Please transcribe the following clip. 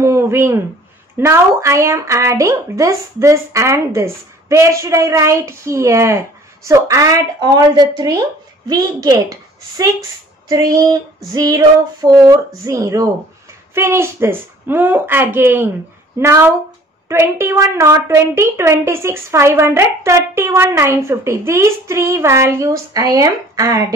Moving. Now I am adding this, this and this. Where should I write? Here. So add all the three. We get 63040. Finish this. Move again. Now 21 not 20, 26 500, 31 950. These three values I am adding.